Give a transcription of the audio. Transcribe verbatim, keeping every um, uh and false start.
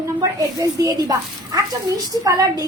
Number, address দিয়ে দিবা। একটা মিষ্টি কালার।